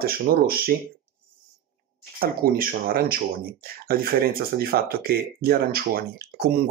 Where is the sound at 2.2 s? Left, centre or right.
Right.